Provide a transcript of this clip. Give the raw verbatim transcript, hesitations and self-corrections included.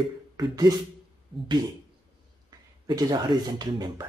To this B, which is a horizontal member.